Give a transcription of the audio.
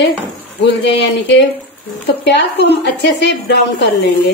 घुल जाए यानी कि। तो प्याज को हम अच्छे से ब्राउन कर लेंगे।